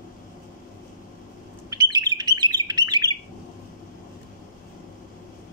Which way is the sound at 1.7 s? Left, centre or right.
Centre.